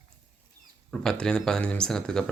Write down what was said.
ஒரு 10லேருந்து 15 நிமிஷத்துக்கு அப்புறம்.